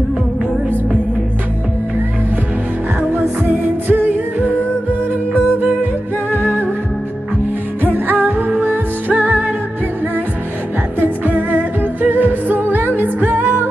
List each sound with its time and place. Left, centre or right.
3.4 s music: right
7.8 s music: right
11.0 s music: right